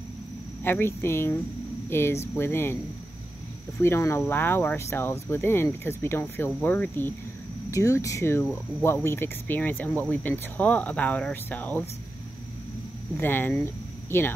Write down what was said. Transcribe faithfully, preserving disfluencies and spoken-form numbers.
Everything is within. If we don't allow ourselves within because we don't feel worthy due to what we've experienced and what we've been taught about ourselves, then, you know,